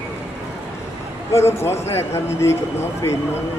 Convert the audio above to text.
ก็ต้องขอแสดงความยินดีกับน้องฟรีนน้อง